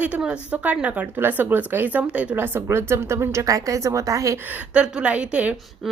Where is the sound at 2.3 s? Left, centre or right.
Right.